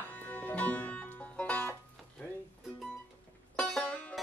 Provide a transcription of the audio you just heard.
Ready?